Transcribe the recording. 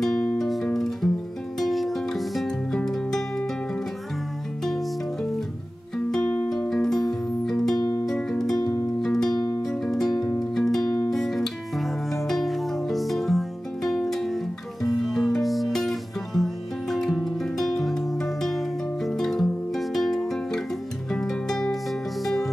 To hold each other soon in the blackest of rooms. If heaven and hell decide that they both are satisfied, illuminate the notes on their faces.